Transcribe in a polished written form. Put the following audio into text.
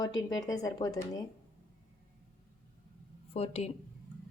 14 పెడితే సరిపోతుంది. 14.